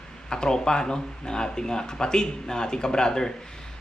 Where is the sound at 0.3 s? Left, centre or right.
Left.